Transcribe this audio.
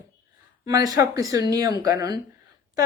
মানে সব কিছুর নিয়ম কানুন।